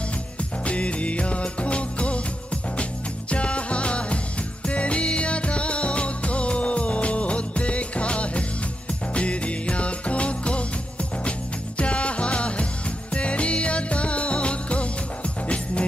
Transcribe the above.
तेरी आँखों को, चाहा है तेरी अदाओं को, देखा है तेरी आँखों को, चाहा है तेरी अदाओं को। इसने।